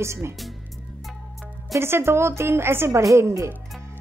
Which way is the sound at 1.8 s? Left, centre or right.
Right.